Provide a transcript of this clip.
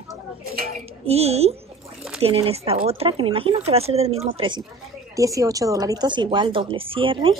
Y tienen esta otra que me imagino que va a ser del mismo precio. 18 dolaritos, igual doble cierre.